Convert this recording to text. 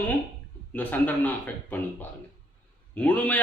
இந்த சந்திரனை அஃபெக்ட் பண்ணு பாருங்க. முழுமையாக.